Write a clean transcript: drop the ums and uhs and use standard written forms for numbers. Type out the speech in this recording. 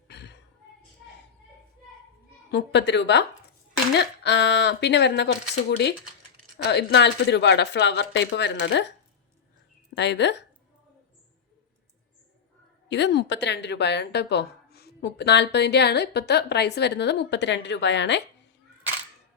30 രൂപ. പിന്നെ വരുന്ന കുറച്ചുകൂടി ഇത് 40 രൂപ ഫ്ലവർ ടൈപ്പ് വരുന്നത്. അതായത് ഇത് 32 രൂപയാണ് കേട്ടോ. ഇപ്പോൾ 40-ന്റെ ആണ് ഇപ്പോഴത്തെ പ്രൈസ് വരുന്നത്, 32 രൂപയാണേ.